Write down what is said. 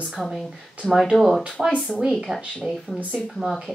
Coming to my door twice a week actually from the supermarket.